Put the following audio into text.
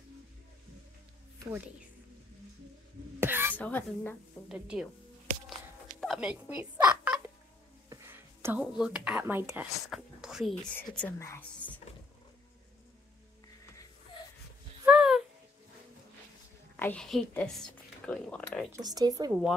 4 days. So I have nothing to do. That makes me sad. Don't look at my desk, please. It's a mess. I hate this sparkling water. It just tastes like water.